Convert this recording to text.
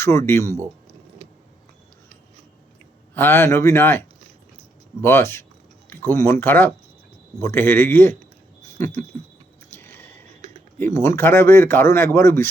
ডিম্ব। হ্যাঁ নবীন আয়, বস। খুব মন খারাপ ভোটে হেরে গিয়ে? এই মন খারাপের কারণ একবারও।